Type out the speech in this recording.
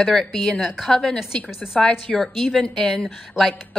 Whether it be in a coven, a secret society, or even in like a